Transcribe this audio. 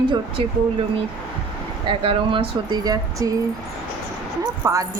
ঝরছে পৌলমীর, 11 মাস হতে যাচ্ছে। পা।